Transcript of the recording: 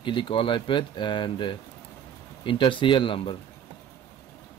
Click all iPad and enter serial number.